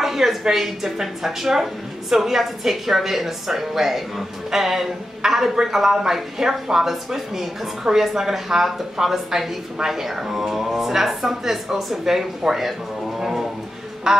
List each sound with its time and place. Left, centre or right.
0.0 s a woman's voice: centre